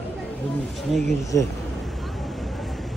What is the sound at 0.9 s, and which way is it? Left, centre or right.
Speech, centre.